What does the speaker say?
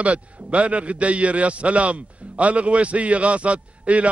حمد بن غدير. يا سلام، الغويصية غاصت إلى.